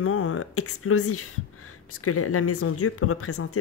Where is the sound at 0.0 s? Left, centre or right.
Left.